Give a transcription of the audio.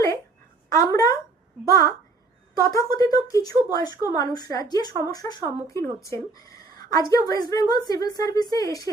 আমরা বা তথাকথিত কিছু বয়স্ক মানুষরা যে সমস্যার সম্মুখীন হচ্ছেন, আজকে ওয়েস্ট বেঙ্গল সিভিল সার্ভিসে এসে।